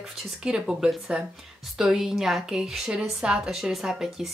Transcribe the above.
V České republice stojí nějakých 60 až 65 tisíc.